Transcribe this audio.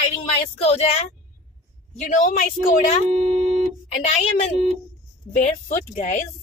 Driving my Skoda. You know my Skoda? And I am in barefoot, guys.